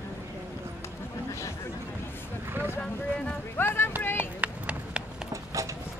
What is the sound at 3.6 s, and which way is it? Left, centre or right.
Clip-clop, left.